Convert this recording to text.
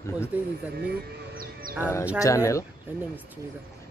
Because this is a new channel. My name is Triza.